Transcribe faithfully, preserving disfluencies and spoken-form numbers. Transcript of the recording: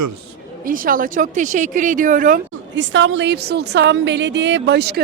İnşallah, çok teşekkür ediyorum. İstanbul Eyüp Sultan Belediye Başkanı.